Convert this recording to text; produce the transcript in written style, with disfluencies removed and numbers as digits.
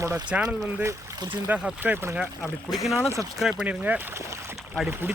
நம்மளோட சேனல் வந்து பிடிச்சிருந்தா சப்ஸ்கிரைப் பண்ணுங்கள். அப்படி பிடிக்கினாலும் சப்ஸ்கிரைப் பண்ணிடுங்க. அப்படி.